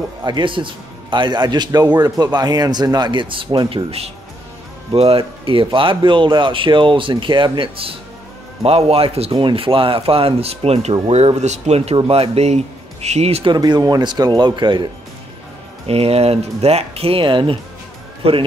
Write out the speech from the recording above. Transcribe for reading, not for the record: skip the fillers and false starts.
I guess I just know where to put my hands and not get splinters. But if I build out shelves and cabinets, my wife is going to find the splinter, wherever the splinter might be. She's going to be the one that's going to locate it. And that can put an